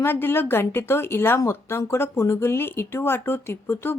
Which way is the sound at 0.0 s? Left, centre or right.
Left.